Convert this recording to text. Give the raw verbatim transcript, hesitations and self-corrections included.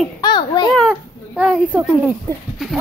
Oh, wait. Yeah. Ah, he's so cute.